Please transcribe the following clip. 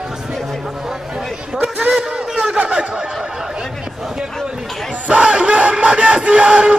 कसरी आन्दोलन गर्दैछ? सर, यो मधेसीहरू।